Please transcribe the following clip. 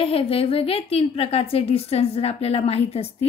हे वेगवेगळे तीन प्रकारचे डिस्टन्स जर आपल्याला माहीत असतील.